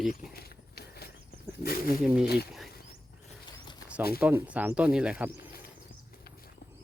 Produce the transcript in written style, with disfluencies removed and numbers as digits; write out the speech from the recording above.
อีก นี่จะมีอีก สองต้นสามต้นนี้แหละครับ